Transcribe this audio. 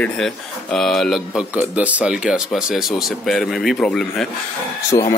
है, लगभग 10 साल के आसपास है। सो उसे पैर में भी प्रॉब्लम है। सो हमारे।